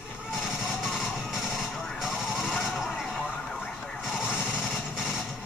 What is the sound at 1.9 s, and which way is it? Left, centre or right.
Vehicle, centre.